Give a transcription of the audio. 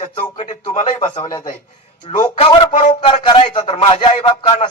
त्या चौकटीत तुम्हालाही बसवल्या जाईल. लोकावर परोपकार करायचा तर माझे आईबाप का?